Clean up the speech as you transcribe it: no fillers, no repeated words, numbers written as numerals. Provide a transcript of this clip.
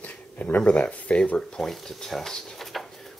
And remember that favorite point to test?